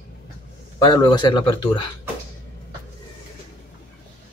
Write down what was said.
Para luego hacer la apertura.